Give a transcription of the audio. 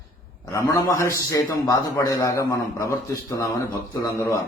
రమణ మహర్షి సైతం బాధపడేలాగా మనం ప్రవర్తిస్తున్నామని భక్తులందరూ.